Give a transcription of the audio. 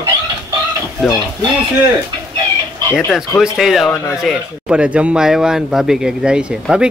જો શું છે? હેતાંશ ખુશ થઈ જવાનો છે. ઉપર જમવા આવ્યા ને ભાભી કંઈક જાય છે. ભાભી.